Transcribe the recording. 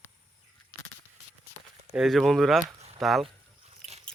এই যে বন্ধুরা তাল।